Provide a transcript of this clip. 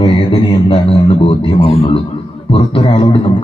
വേദന എന്താണ് എന്ന് ബോധ്യമാവുന്നുള്ളൂ. പുറത്തൊരാളോട് നമുക്ക്.